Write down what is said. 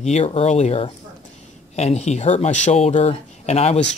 Year earlier, and he hurt my shoulder, and I was